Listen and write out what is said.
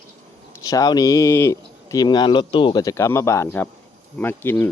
เช้านี้ทีมงานรถตู้ก็จะกลับมาบ้านครับ มากิน